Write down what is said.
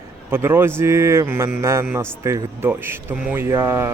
По дорозі мене настиг дощ, тому я